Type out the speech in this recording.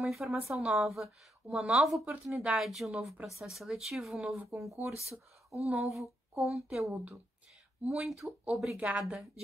Uma informação nova, uma nova oportunidade, um novo processo seletivo, um novo concurso, um novo conteúdo. Muito obrigada.